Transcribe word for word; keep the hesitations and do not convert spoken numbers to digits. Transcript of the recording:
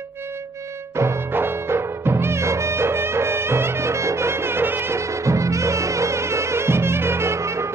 (no speech)